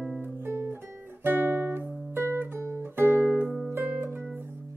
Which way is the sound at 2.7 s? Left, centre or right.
Right.